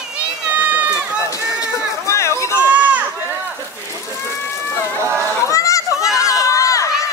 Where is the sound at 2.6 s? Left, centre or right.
Centre.